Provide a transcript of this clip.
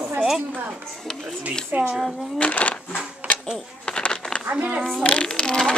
6, 7, 8, 9, 10.